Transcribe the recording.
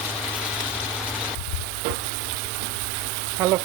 Hello.